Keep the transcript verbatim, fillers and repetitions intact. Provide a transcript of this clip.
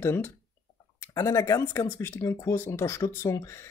An einer ganz, ganz wichtigen Kursunterstützung.